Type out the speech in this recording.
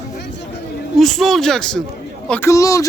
Uslu olacaksın. Akıllı olacaksın.